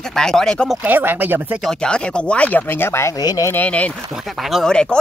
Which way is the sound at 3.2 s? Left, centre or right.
Left.